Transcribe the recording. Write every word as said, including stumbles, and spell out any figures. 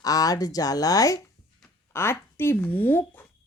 আট জ্বালায় আটটি মুখ।